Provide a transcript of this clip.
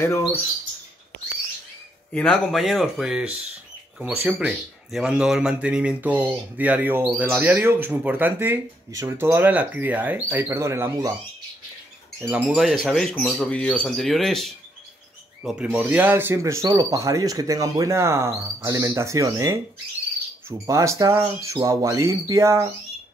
Y nada, compañeros, pues como siempre, llevando el mantenimiento diario del aviario, que es muy importante, y sobre todo ahora en la cría, ¿eh? Ay, perdón, en la muda. En la muda, ya sabéis, como en otros vídeos anteriores, lo primordial siempre son los pajarillos que tengan buena alimentación, ¿eh? Su pasta, su agua limpia.